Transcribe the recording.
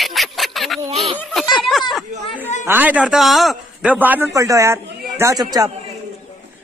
हाँ इधर तो आओ, देखो बाद में पलटो यार, जाओ चुपचाप।